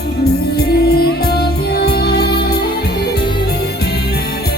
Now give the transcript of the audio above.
มีดีตอบย้อน